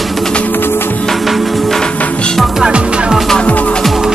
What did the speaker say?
(no speech)